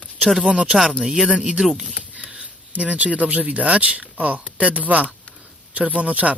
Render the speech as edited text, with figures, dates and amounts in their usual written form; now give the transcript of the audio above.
Czerwono-czarny, jeden i drugi. Nie wiem, czy je dobrze widać. O, te dwa czerwono-czarne.